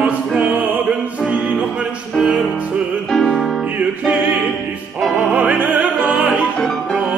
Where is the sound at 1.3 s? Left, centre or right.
Right.